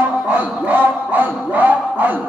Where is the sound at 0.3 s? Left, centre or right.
Right.